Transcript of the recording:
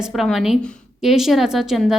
त्याचप्रमाणे केशराचा चंदा.